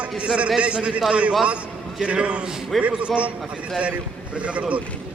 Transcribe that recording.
І сердечно вітаю вас з черговим випуском офіцерів прикордонників.